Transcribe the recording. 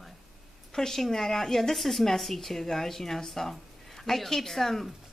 Pushing that out. Yeah, this is messy too, guys, you know, so I keep some.